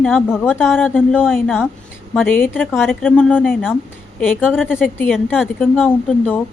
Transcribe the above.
భగవతారాధనలో అయినా మరే ఇతర కార్యక్రమంలోనైనా ఏకాగ్రత శక్తి ఎంత అధికంగా ఉంటుందో.